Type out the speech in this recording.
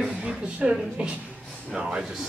Beat the shit out of me. No, I just.